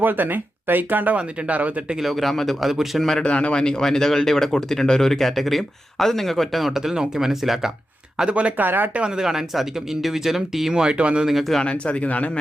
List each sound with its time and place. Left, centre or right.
0.0 s speech: right
1.1 s speech: right
2.0 s a man's voice: centre
3.2 s speech: left; by 7.7 s centre
8.2 s speech: right
8.5 s speech: right
8.9 s speech: right
9.1 s speech: centre
10.9 s speech: right
11.3 s a man's voice: centre
11.6 s speech: left